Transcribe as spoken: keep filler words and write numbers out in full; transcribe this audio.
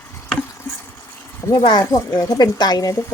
ไม่ว่าพวกเออถ้าเป็นไตนะทุกคน